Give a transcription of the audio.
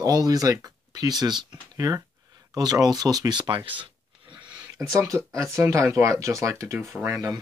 All these like pieces here, those are all supposed to be spikes. And sometimes what I just like to do for random.